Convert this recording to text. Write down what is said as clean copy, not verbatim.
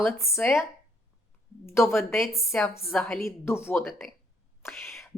Але це доведеться взагалі доводити.